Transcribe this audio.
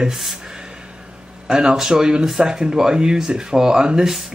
And I'll show you in a second what I use it for. And this